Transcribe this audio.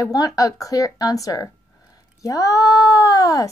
I want a clear answer. Yes!